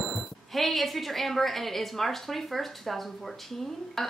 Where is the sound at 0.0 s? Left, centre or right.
Centre.